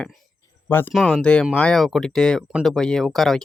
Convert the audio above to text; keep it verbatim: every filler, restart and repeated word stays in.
பத்மா வந்து மாயாவை கூட்டிகிட்டு கொண்டு போய் உட்கார வைக்க.